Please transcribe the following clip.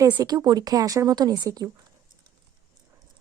SAQ, পরীক্ষায় আসার মতন এসএকিউ।